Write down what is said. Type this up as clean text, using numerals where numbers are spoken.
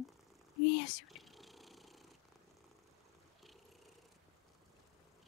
Yes, you do.